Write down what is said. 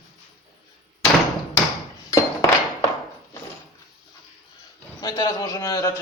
No i teraz możemy raczej